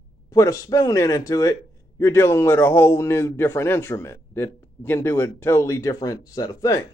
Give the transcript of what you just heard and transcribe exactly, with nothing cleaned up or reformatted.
Put a spoon in into it, you're dealing with a whole new different instrument that can do a totally different set of things.